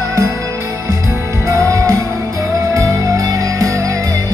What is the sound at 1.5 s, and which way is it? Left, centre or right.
Music, right.